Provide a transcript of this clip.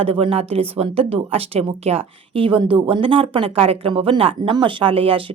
ತಿಳಿಸುವಂಥದ್ದು ಅಷ್ಟೇ ಮುಖ್ಯ. ಈ ಒಂದು ವಂದನಾರ್ಪಣೆ ಕಾರ್ಯಕ್ರಮವನ್ನು ನಮ್ಮ ಶಾಲೆಯ.